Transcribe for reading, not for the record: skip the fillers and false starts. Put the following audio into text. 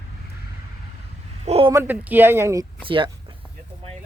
โอ้ มันเป็นเกียร์อย่างนี้เสีย เกียร์ตัวใหม่เ